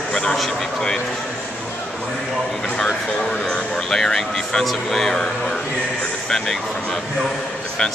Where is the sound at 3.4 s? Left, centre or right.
Centre.